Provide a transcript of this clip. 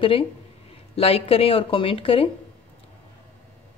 करें, लाइक करें और कमेंट करें।